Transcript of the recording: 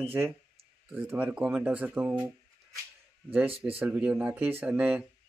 છે. તો જો તમારી કોમેન્ટ આવશે તો હું જઈશ, સ્પેશિયલ વિડીયો નાખીશ. અને